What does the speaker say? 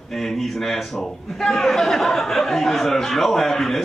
And he's an asshole. He deserves no happiness.